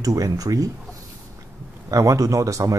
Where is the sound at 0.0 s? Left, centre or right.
Right.